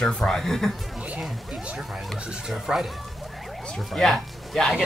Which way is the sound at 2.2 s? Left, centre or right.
Centre.